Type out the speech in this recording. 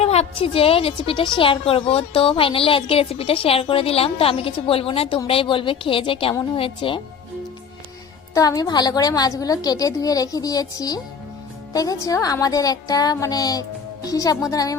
ভাবছি যে রেসিপিটা শেয়ার করব, তো ফাইনালি আজকে রেসিপিটা শেয়ার করে দিলাম। তো আমি কিছু বলবো না, তোমরাই বলবে খেয়ে যে কেমন হয়েছে। তো আমি ভালো করে মাছগুলো কেটে ধুয়ে রেখে দিয়েছি। দেখেছো, আমাদের একটা মানে হিসাব মতন আমি।